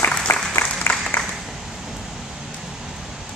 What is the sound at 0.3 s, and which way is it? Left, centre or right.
Applause, left.